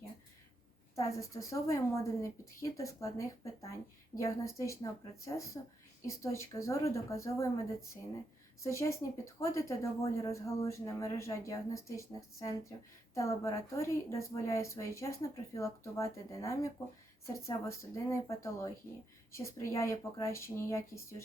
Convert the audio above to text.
Та застосовує модульний підхід до складних питань діагностичного процесу із точки зору доказової медицини. Сучасні підходи та доволі розгалужена мережа діагностичних центрів та лабораторій дозволяє своєчасно профілактувати динаміку серцево-судинної патології, що сприяє покращенню якості.